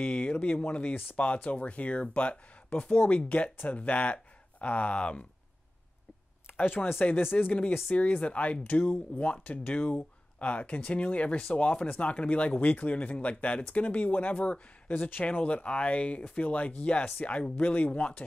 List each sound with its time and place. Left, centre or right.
0.0 s speech: left
6.4 s speech: left
7.9 s speech: left
15.2 s speech: left